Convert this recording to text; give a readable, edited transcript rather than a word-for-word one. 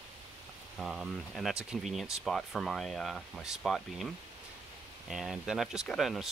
And that's a convenient spot for my my spot beam. And then I've just got an